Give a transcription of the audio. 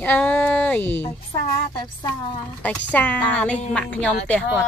អើយ ទៅផ្សារទៅផ្សារ ទៅផ្សារនេះម៉ាក់ខ្ញុំផ្ទះគាត់។